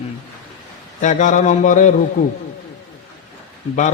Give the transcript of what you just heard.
11 নম্বরে রুকু। 12।